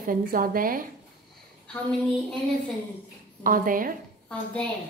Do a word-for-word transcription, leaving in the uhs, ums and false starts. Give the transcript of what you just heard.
Elephants are there? How many elephants Are there? Are there?